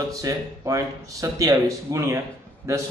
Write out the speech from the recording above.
વધશે 0.27 ગુણ્યા 10.